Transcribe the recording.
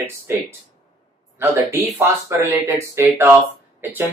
State. Now the dephosphorylated state of